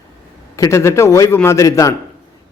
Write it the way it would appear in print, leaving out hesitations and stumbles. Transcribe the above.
கிட்டத்தட்ட ஓய்வு மாதிரி தான்.